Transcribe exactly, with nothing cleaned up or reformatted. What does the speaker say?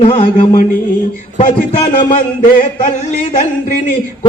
Nagamani పసితనమందే తల్లిదండ్రిని.